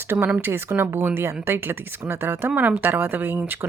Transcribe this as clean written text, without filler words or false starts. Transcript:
First మనం చేసుకున్న బూందీ అంతా ఇట్లా తీసుకున్న తర్వాత మనం తర్వాత వేయించుకున్న.